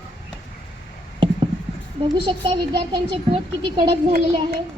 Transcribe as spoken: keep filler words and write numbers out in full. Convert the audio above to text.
बघू शकता विद्यार्थ्यांचे पोट किती कडक झालेले आहे.